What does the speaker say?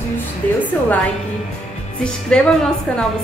Dê o seu like, se inscreva no nosso canal.